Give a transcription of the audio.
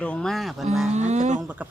ดงมาเพิ่นว่าหางสะดงเพิ่นก็